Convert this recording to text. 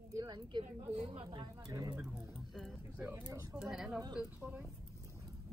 Et eller andet gennem hovedet. Gennem mit hoved. Så han er nok død, tror du ikke?